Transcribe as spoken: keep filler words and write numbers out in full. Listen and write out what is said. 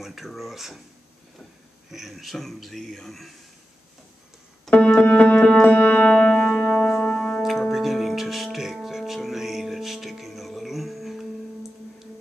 Winterroth, and some of the um, are beginning to stick. That's an A that's sticking a little.